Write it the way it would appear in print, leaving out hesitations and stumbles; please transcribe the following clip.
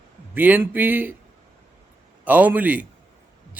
BNP, Awami League.